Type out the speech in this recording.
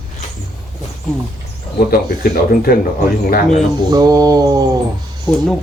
บ่ต้องไปขึ้นเอาเทิงๆดอกเอาอยู่ข้างล่างแล้วนะปู่ โอ้ พุ่นลง